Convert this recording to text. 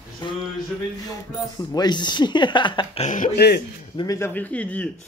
Je mets le lit en place. Moi ici. Eh, le mec de la friterie il dit.